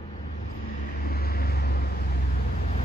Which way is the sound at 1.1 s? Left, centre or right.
Left.